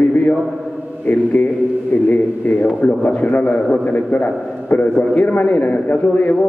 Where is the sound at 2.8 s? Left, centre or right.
Left.